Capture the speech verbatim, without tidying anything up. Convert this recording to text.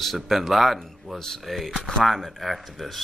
That bin Laden was a climate activist.